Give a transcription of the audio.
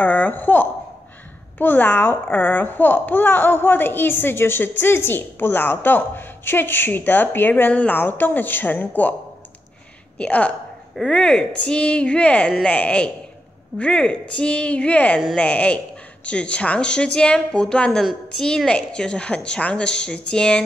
而获。不劳而获，不劳而获的意思就是自己不劳动，却取得别人劳动的成果。第二，日积月累，日积月累，指长时间不断的积累，就是很长的时间。